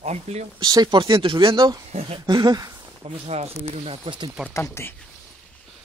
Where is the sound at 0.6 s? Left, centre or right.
Right.